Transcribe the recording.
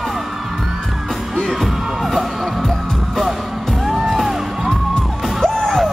Yeah. Party like I'm back to the party.